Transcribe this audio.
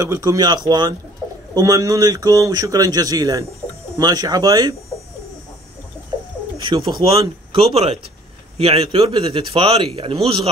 أقول لكم يا اخوان، وممنون لكم وشكرا جزيلا. ماشي حبايب. شوف اخوان كبرت، يعني طيور بدأت تفاري، يعني مو صغار.